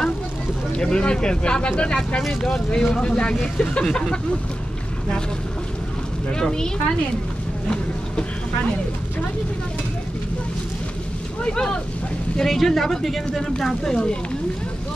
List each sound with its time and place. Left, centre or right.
0.7 s speech: left
6.3 s speech: centre
11.4 s speech: centre
12.4 s speech: centre